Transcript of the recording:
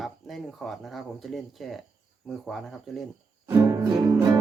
ครับในหนึ่งคอร์ดนะครับ ผมจะเล่นแค่มือขวานะครับ จะเล่นลงขึ้นลง